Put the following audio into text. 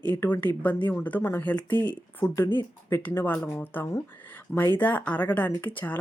ఎటువంటి ఇబ్బంది ఉండదు. మనం హెల్తీ ఫుడ్ని పెట్టిన వాళ్ళం అవుతాము. మైదా అరగడానికి చాలా.